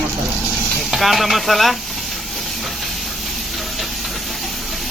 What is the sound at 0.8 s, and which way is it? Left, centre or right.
Hiss, centre.